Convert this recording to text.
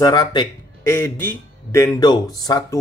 Ceratec AD Dendo 1